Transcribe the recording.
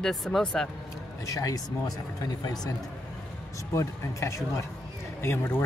The samosa. A shahi samosa for 25 cents. Spud and cashew nut. Again, we're the worst.